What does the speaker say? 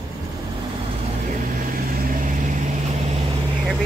Here we